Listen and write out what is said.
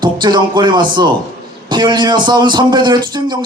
독재 정권에 맞서 피 흘리며 싸운 선배들의 투쟁 정신.